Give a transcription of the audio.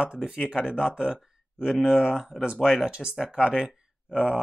De fiecare dată în războaiele acestea care